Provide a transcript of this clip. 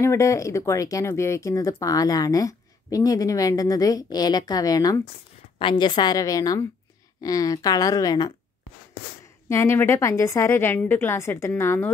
ഞാനിവിടെ ഇത് കുഴയ്ക്കാൻ ഉപയോഗിക്കുന്നത് പാലാണ്. പിന്നെ ഇതിന് വേണ്ടുന്നത് ഏലക്ക വേണം, പഞ്ചസാര വേണം, കളറ് വേണം. ഞാനിവിടെ പഞ്ചസാര 2 ഗ്ലാസ് എടുത്തിട്ടുണ്ട്. 400